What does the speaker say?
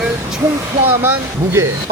총 포함한 무게.